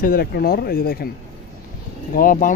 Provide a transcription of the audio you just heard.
সাইজের একটা নর, এই যে দেখেন। গলা।